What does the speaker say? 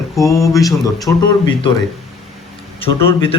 খুবই সুন্দর, ছোটোর ভিতরে।